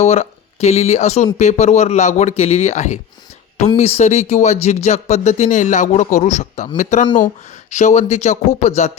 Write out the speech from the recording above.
केलेली असून पेपरवर लागवड केलेली आहे. तुम्ही सरी किंवा झिगझॅग पद्धतीने लागवड करू शकता. मित्रांनो, शेवंतीच्या खूप जाती.